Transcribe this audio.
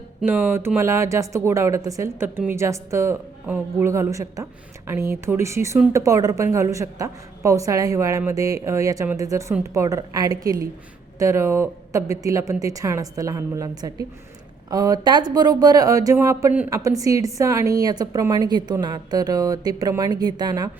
तुम्हाला जास्त गोड आवडत असेल तर तुम्ही जास्त गूळ घालू शकता आणि थोडीशी सुंठ पावडर पण घालू शकता. पावसाळ्या हिवाळ्यामध्ये याच्यामध्ये जर सुंठ पावडर ॲड केली तर तब्येतीला पण ते छान असतं लहान मुलांसाठी. त्याचबरोबर जेव्हा आपण सीड्सचं आणि याचं प्रमाण घेतो ना, तर ते प्रमाण घेताना.